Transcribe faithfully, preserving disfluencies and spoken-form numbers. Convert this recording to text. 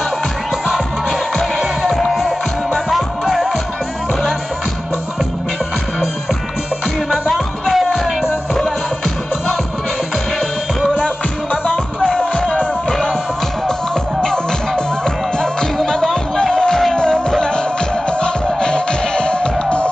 To my bumper, pull up. To my bumper, pull up. Pull up to my bumper, pull up. To my bumper, pull up.